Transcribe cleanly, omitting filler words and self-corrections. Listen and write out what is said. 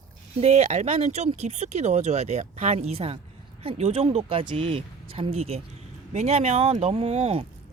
근데 알바는 좀 깊숙이 넣어줘야 돼요. 반 이상. 한 요 정도까지 잠기게. 왜냐면 너무